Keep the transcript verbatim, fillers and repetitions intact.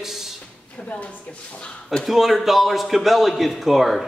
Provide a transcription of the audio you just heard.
Cabela's gift card. A two hundred dollars Cabela gift card.